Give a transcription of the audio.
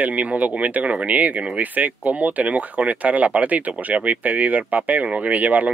El mismo documento que nos venía, que nos dice cómo tenemos que conectar el aparatito. Pues si habéis pedido el papel o no queréis llevarlo.